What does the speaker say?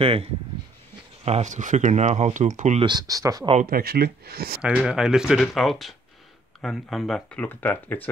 Okay, I have to figure now how to pull this stuff out. Actually, I lifted it out and I'm back. Look at that. It's